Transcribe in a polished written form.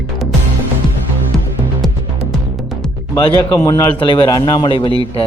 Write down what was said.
பாஜக முன்னாள் தலைவர் அண்ணாமலை வெளியிட்ட